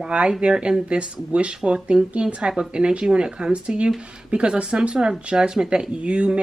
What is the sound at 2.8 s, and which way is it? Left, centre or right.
Speech, right.